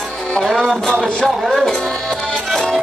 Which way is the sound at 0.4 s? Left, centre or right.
Centre.